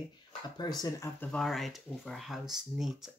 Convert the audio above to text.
A person of de waarheid over huis niet.